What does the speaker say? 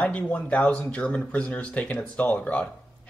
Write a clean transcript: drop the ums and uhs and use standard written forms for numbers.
91,000 German prisoners taken at Stalingrad.